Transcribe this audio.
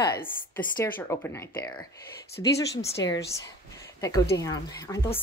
Because the stairs are open right there. So these are some stairs that go down. Aren't those